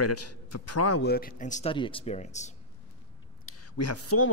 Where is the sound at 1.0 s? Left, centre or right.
Left.